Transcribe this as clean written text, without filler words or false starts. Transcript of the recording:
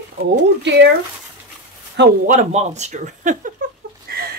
Oh dear. Oh, what a monster.